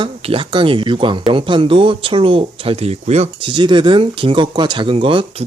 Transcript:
약간의 유광, 영판도 철로 잘 되어 있고요. 지지대는 긴 것과 작은 것 두